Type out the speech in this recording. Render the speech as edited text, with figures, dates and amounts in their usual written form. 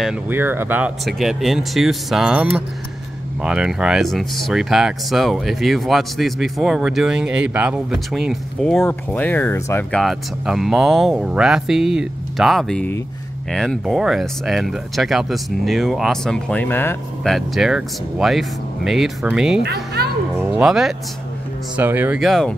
And we're about to get into some Modern Horizons 3 packs. So if you've watched these before, we're doing a battle between 4 players. I've got Amal, Rafi, Davi, and Boris. And check out this new awesome playmat that Derek's wife made for me. Love it. So here we go.